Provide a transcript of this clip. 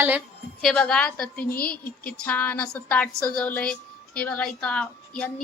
हे बघा, तर तिने इतके छान असं ताट सजवलंय. हे बघा, इथं यांनी.